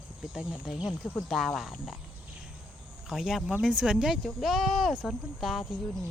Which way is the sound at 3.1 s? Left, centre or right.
Centre.